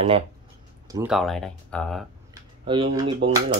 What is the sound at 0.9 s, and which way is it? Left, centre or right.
Speech, centre.